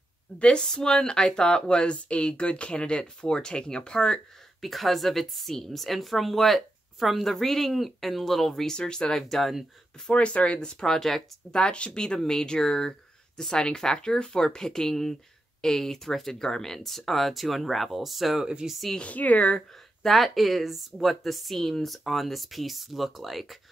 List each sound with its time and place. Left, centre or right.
0.7 s speech: left
3.2 s speech: left
4.6 s speech: centre
8.6 s speech: left
9.2 s speech: centre
10.1 s speech: left
10.6 s speech: centre
11.5 s speech: left; by 18.4 s centre
18.6 s speech: right
18.9 s speech: left
20.0 s speech: centre